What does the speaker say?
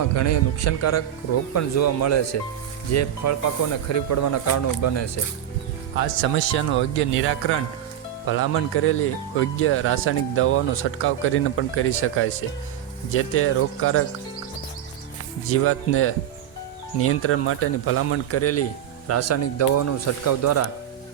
ઘણી નુકસાનકારક રોગ પણ જોવા મળે છે, જે ફળ પાકોને ખરી પડવાના કારણો બને છે. આ સમસ્યાનું યોગ્ય નિરાકરણ ભલામણ કરેલી યોગ્ય રાસાયણિક દવાઓનો છંટકાવ કરીને પણ કરી શકાય છે, જે તે રોગકારક જીવાતને નિયંત્રણ માટેની ભલામણ કરેલી રાસાયણિક દવાઓનો છંટકાવ દ્વારા.